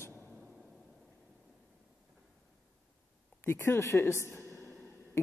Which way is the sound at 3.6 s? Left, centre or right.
Left.